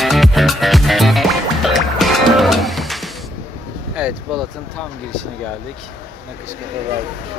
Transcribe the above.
Evet, Balat'ın tam girişine geldik. Nakış Kafe var.